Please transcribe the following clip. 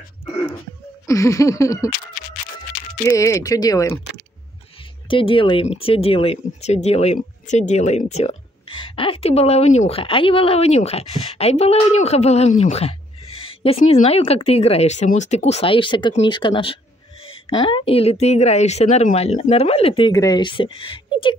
Эй, что делаем? Что делаем? Что делаем? Что делаем? Что делаем? Что? Ах ты баловнюха, ай баловнюха, ай баловнюха, баловнюха. Я не знаю, как ты играешься. Может, ты кусаешься, как Мишка наш. А? Или ты играешься нормально? Нормально ты играешься? Иди.